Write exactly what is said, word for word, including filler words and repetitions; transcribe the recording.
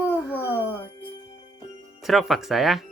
로봇. 트럭 박사야?